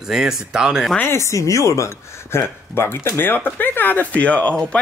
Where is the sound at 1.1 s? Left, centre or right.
Left.